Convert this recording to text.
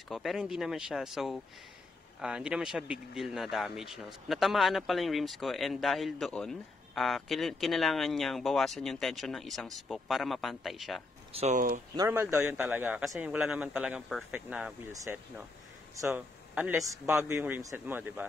Ko. Pero hindi naman siya big deal na damage, no. Natamaan na pala yung rims ko and dahil doon, kinailangan niyang bawasan yung tension ng isang spoke para mapantay siya. So, normal daw yun talaga kasi wala naman talagang perfect na wheel set, no. So, unless bago yung rim set mo, di ba?